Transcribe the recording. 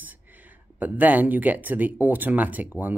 But then you get to the automatic one.